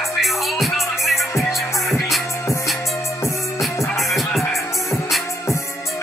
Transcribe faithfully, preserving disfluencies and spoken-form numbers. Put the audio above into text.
I see a whole nother nigga bitch in front of me. Somebody lying.